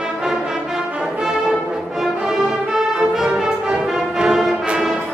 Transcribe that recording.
(no speech)